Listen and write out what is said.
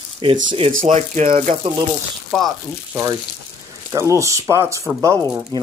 It's like got the little spot. Oops, sorry. Got little spots for bubble, you